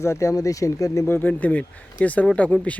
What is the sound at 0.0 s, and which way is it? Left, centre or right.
Speech, left.